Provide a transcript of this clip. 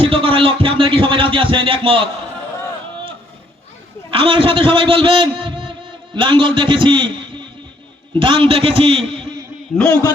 করার লক্ষ্যে আপনারা কি সবাই রাজি আছেন? একমত? আমার সাথে সবাই বলবেন, লাঙ্গল দেখেছি, ধান দেখেছি, নৌকা।